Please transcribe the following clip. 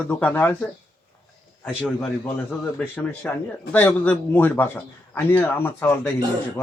দোকানে আছে, এসে ওই বাড়ি বলেছে যে বেশি বেশি আনিয়ে, যাই হোক যে মহির ভাষা আনিয়ে আমার ছাওয়ালটা নিয়ে এসে।